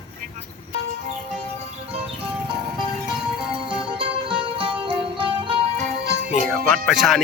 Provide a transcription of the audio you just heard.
นี่ครับวัดประชา